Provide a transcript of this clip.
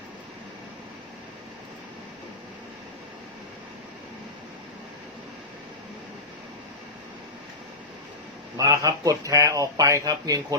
มาครับกดแชร์ออกไปครับ เพียงคน